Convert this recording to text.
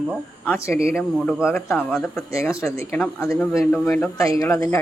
ആ ചെടിയുടെ മൂടുഭാഗത്താവാതെ പ്രത്യേകം ശ്രദ്ധിക്കണം. അതിന് വീണ്ടും വീണ്ടും തൈകൾ അതിന്റെ.